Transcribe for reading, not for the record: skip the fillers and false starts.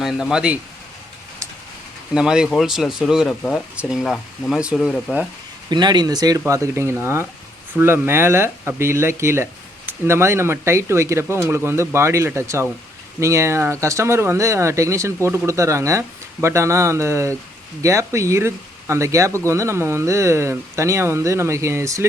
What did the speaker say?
இந்த மாதிரி ஹோல்ஸில் சொருகிறப்ப, சரிங்களா, இந்த மாதிரி சொருகிறப்ப பின்னாடி இந்த சைடு பார்த்துக்கிட்டிங்கன்னா ஃபுல்லாக மேலே அப்படி இல்லை கீழே இந்த மாதிரி நம்ம டைட்டு வைக்கிறப்ப உங்களுக்கு வந்து பாடியில் டச் ஆகும். நீங்கள் கஸ்டமர் வந்து டெக்னீஷியன் போட்டு கொடுத்துட்றாங்க. பட் ஆனால் அந்த கேப்புக்கு வந்து நம்ம வந்து தனியாக வந்து நம்ம ஸ்லிப்.